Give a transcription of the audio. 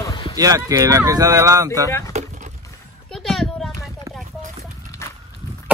Y aquel, la que se adelanta. Que ustedes duran más que otra cosa.